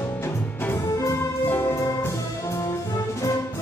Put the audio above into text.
(no speech)